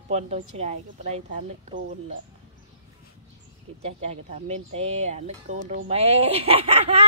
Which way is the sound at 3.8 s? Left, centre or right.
Right.